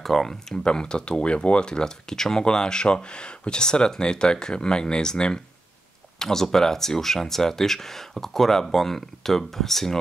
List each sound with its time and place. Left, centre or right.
0.0 s speech: centre